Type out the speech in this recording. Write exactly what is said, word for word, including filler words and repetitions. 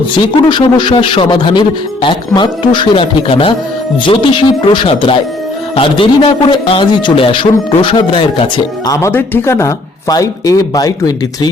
যে কোনো সমস্যার সমাধানের একমাত্র সেরা ঠিকানা জ্যোতিষী প্রসাদ রায়। আর দেরি না করে আজই চলে আসুন প্রসাদ রায়ের কাছে। আমাদের ঠিকানা five A by twenty three.